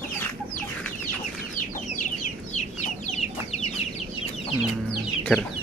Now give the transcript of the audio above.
Ger.